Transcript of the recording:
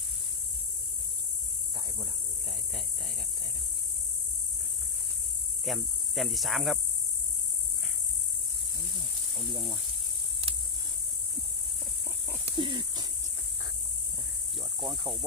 ตายบ่ล่ะ ตาย ตาย ตายแล้ว ตายแล้ว แต้มที่สามครับ เอาเรื่องว่ะ หยอดกองเขาบ